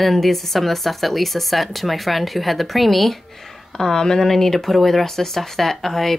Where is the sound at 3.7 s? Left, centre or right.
Centre.